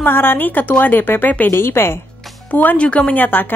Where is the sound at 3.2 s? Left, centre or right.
Left.